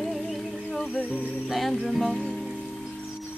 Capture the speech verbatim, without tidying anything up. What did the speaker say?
Over land remote.